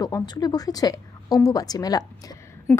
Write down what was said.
অঞ্চলে বসেছে অম্বুবাচী মেলা।